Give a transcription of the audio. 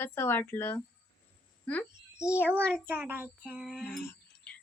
कसं वाटलं? हे वर चढायचं.